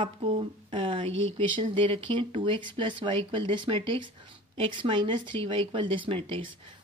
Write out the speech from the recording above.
आपको ये इक्वेशंस दे रखी हैं, 2x plus y equal this matrix, x minus 3y equal this matrix।